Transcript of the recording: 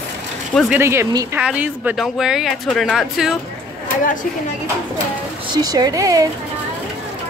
Was gonna get meat patties, but don't worry, I told her not to. I got chicken nuggets instead. She sure did.